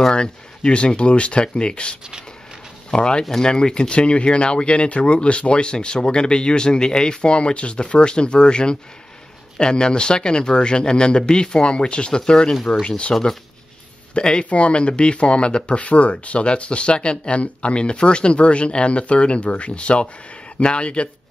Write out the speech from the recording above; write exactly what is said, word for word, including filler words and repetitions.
Learn using blues techniques. All right, and then we continue here. Now we get into rootless voicing. So we're gonna be using the A form, which is the first inversion, and then the second inversion, and then the B form, which is the third inversion. So the, the A form and the B form are the preferred. So that's the second and, I mean, the first inversion and the third inversion. So now you get